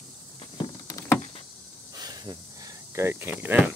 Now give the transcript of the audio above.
Guy can't get in.